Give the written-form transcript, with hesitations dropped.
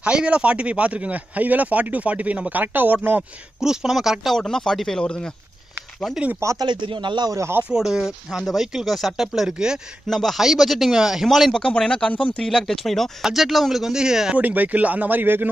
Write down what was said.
ஹைவேல 45 பார்த்துருக்குங்க. ஹைவேல 40 to 45 நம்ம கரெக்டாக ஓட்டணும், க்ரூஸ் பண்ணாமல் கரெக்டாக ஓட்டணும்னா 45ல வருதுங்க. வண்டி நீங்கள் பார்த்தாலே தெரியும், நல்லா ஒரு ஆஃப் ரோடு அந்த வெஹிக்கிள் செட்டப்பில் இருக்குது. நம்ம ஹை பட்ஜெட் நீங்கள் ஹிமாலயன் பக்கம் போனீங்கன்னா கன்ஃபார்ம் 3 லேக் டச் பண்ணிடும். பட்ஜெட்டில் உங்களுக்கு வந்து ரோடிங் பைக்கில் அந்த மாதிரி வேணும்.